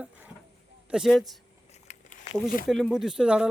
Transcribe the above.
तसेच बघू शकतो लिंबू दिसतो झाडाला.